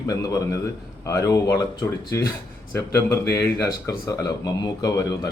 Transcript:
എന്ന് പറഞ്ഞത് ആരോ വളച്ചൊടിച്ച് സെപ്റ്റംബറിന് 7-ന് അഷ്കർ അല്ല മമ്മൂക്ക വരുമെന്ന്.